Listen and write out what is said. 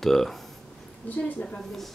This one is the problem.